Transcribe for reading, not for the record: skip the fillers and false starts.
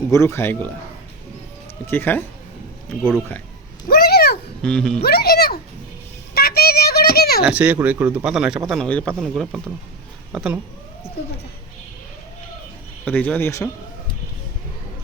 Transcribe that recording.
গরু খায় এগুলা। কি খায়? গরু খায়। গরু কেন? হুম হুম। গরু কেন? তাতে যে গরু কেন? আচ্ছা, ইয়ে করে তো পাতানো, একটা পাতানো, ওই যে পাতানো, গোড়া পাতানো, পাতানো। ওদিকে যাও, এদিকে আসো।